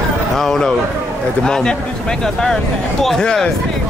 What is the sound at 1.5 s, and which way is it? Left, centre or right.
Speech, centre.